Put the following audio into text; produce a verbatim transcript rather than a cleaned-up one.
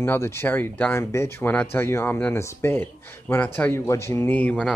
Another cherry dime bitch when I tell you I'm gonna spit. When I tell you what you need, when I